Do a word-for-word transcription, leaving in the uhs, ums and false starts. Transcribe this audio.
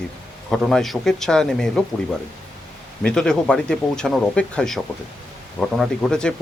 ঘটনায় শোকের ছায়া নেমে এলো পরিবারে। মৃতদেহ বাড়িতে পৌঁছানোর অপেক্ষায় সকলে। ঘটনাটি ঘটেছে।